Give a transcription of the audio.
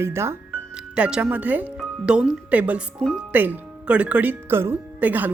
मैदा, त्याच्यामध्ये 2 टेबलस्पून तेल कडकडीत करून ते घालून.